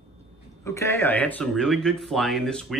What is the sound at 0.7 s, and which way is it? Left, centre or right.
Speech, centre.